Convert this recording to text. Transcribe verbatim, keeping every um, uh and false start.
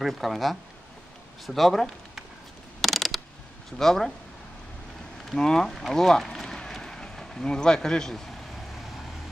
Рибками, так? Все добре? Все добре? Ну, алло. Ну, давай, кажи щось.